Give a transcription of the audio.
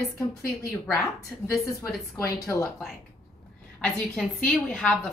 It's completely wrapped. This is what it's going to look like. As you can see, we have the